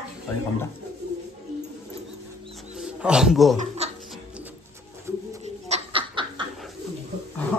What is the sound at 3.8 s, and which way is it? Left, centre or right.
Music, centre.